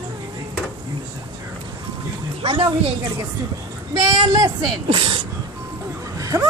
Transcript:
I know he ain't gonna get stupid. Man, listen. Come on.